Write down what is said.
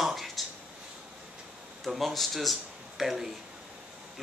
Target. The monster's belly.